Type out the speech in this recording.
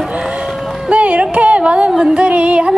네, 이렇게 많은 분들이.